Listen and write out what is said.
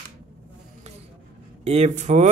A4।